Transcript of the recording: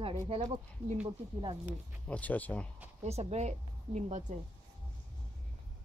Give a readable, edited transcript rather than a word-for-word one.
झाड आहे, ह्याला बघ लिंब किती लागली. अच्छा. हे सगळे लिंबाचे.